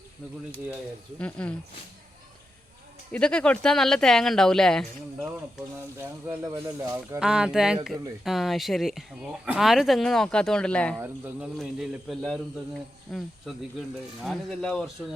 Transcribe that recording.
കൊണ്ട് ചെയ്യാൻ വിചാരിച്ചു. ഇതൊക്കെ കൊടുത്താൽ നല്ല തേങ്ങ ഉണ്ടാവൂലേ? തേങ്ങ ഉണ്ടാവണം. ഇപ്പൊ തേങ്ങ നല്ല വില അല്ലേ, ആൾക്കാർ. ആ, തേങ്ങ. ആ, ശരി. ആരും തെങ്ങ് നോക്കാത്തോണ്ടല്ലേ? ആരും തെങ്ങൊന്നും മെയിൻറ്റെയിൻ ഇല്ല. ഇപ്പൊ എല്ലാവരും തെങ്ങ് ശ്രദ്ധിക്കുന്നുണ്ട്. ഞാനിതെല്ലാ വർഷവും.